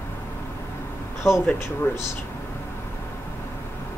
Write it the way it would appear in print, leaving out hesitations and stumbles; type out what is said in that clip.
COVID to roost.